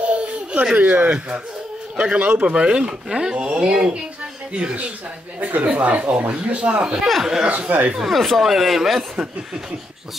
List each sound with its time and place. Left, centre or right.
0.0 s a sound: right
0.7 s speech: right
5.4 s speech: right
7.9 s speech: centre